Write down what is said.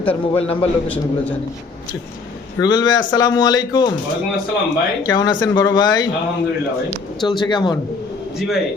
তার mobile number, লোকেশনগুলো জানি। রুবেল ভাই, আসসালামু আলাইকুম। ওয়ালাইকুম আসসালাম ভাই। কেমন আছেন বড় ভাই? আলহামদুলিল্লাহ ভাই। চলছে কেমন? জি ভাই।